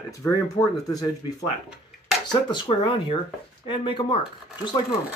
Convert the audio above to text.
It's very important that this edge be flat. Set the square on here and make a mark, just like normal.